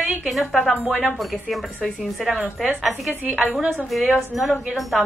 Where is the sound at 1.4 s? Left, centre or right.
Centre.